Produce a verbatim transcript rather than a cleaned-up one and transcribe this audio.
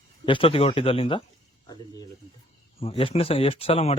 ಎಷ್ಟೊತ್ತಿಗೆ ಹೊರಟಿದ್ದು ಅಲ್ಲಿಂದ? ಅಲ್ಲಿಂದ ಏಳು ಗಂಟೆ. ಎಷ್ಟನೇ ಸ ಎಷ್ಟು ಸಲ ಮಾಡಿ?